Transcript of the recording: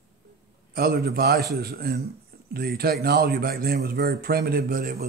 other devices, and the technology back then was very primitive, but it